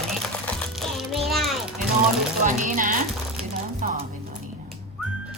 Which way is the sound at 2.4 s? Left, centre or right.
Right.